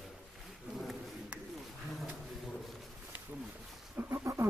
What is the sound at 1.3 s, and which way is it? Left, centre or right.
Roaring cats, centre.